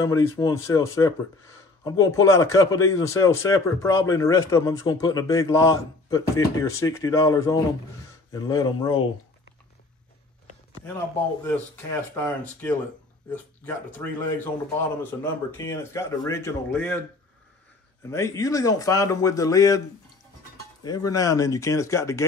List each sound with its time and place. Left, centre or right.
0.0 s speech: centre
11.4 s speech: centre
15.5 s speech: centre
18.1 s speech: centre
20.8 s speech: centre